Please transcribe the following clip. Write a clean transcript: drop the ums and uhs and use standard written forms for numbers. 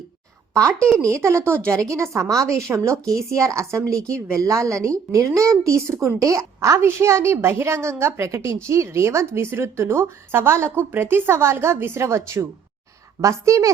Party నేతలతో జరిగిన సమావేశంలో కేసీఆర్ అసెంబ్లీకి వెళ్లాలని నిర్ణయం తీసుకుంటే ఆ విషయాన్ని బహిరంగంగా ప్రకటించి రేవంత్ విసురుతున్న సవాళ్లకు ప్రతి సవాల్గా విసరవచ్చు. బస్తీ మే.